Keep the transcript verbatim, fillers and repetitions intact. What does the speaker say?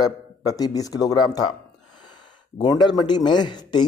प्रति बीस किलोग्राम था। गोंडल मंडी में तेईस।